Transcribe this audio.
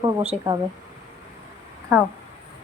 বসে খাবে। খাও।